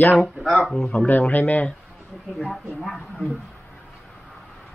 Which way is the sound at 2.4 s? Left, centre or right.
Centre.